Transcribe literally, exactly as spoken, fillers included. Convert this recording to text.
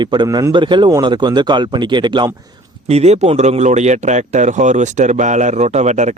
தேவைப்படும் நண்பர்கள் ஓனருக்கு வந்து கால் பண்ணி கேட்டுக்கலாம். இதே போன்ற உங்களுடைய tractor, harvester, baler, rotavator.